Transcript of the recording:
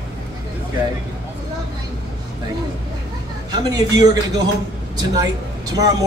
Okay? Thank you. How many of you are going to go home tonight, tomorrow morning?